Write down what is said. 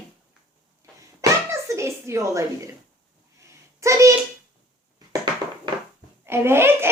Ben nasıl besliyor olabilirim? Tabii. Evet.